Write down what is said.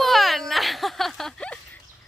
นะ